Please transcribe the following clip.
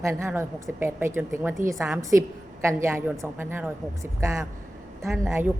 2568 ไปจนถึงวันที่ 30 กันยายน 2569 ท่านอายุ